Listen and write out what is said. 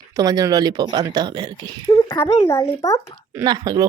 তোমার জন্য ললিপপ আনতে হবে আর কি। তুমি খাবে ললিপপ? না, ওগুলো।